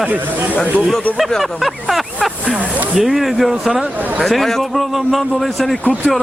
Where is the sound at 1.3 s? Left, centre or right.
Centre.